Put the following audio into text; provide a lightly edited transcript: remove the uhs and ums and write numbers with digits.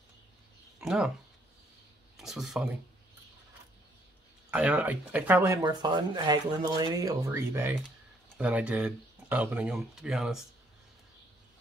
No. This was funny. I probably had more fun haggling the lady over eBay than I did opening them, to be honest.